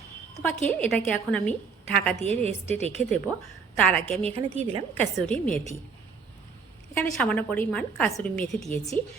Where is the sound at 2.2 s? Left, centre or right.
Right.